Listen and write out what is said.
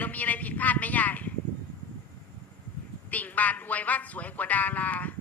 เรามีอะไรผิดพลาดไหมยาย ติ่งบานอวยว่าสวยกว่าดารา